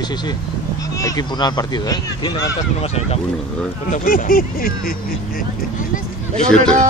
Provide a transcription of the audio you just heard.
Sí. Hay que impugnar el partido, ¿eh? 100 levantadas uno más en el campo. 1, 2, Cuenta, cuenta. 7.